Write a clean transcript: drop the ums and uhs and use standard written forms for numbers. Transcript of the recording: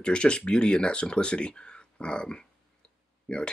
There's just beauty in that simplicity. You know,